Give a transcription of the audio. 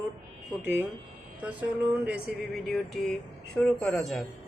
Pudding. তো চলুন recipe ভিডিওটি শুরু করা যাক।